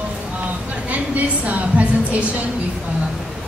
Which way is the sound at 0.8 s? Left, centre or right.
Right.